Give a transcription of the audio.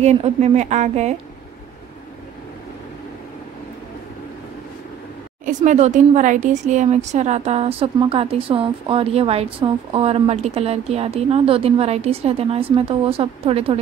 लेकिन उतने में आ गए। इसमें 2-3 वैरायटीज़ लिए, मिक्सचर आता, सुकमक आती सौंफ और ये वाइट सौंफ और मल्टी कलर की आती ना, 2-3 वैरायटीज़ रहते ना इसमें, तो वो सब थोड़े थोड़े।